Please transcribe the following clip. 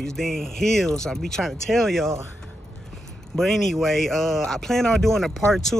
These dang hills, I be trying to tell y'all. But anyway, I plan on doing a part two.